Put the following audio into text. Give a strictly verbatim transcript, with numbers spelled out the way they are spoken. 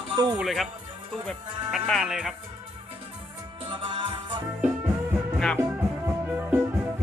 ตู้เลยครับ ตู้แบบบ้านๆเลยครับ ครับ